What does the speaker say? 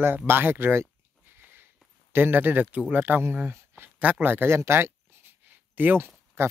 Là 3,5 hecta. Trên đất được chủ là trồng các loại cây ăn trái, tiêu, cà.